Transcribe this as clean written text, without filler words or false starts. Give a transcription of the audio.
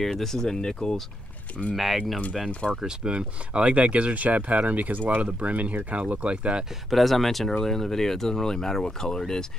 Here, this is a Nichols Magnum Ben Parker spoon. I like that gizzard shad pattern because a lot of the brim in here kind of look like that. But as I mentioned earlier in the video, it doesn't really matter what color it is.